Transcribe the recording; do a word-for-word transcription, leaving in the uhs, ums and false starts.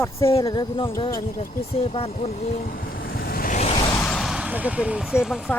อดเซ่เลยเด้อพี่น้องเด้ออันนี้ก็คือเซ่บ้านอ้นเอง มันจะเป็นเซ่บังไฟ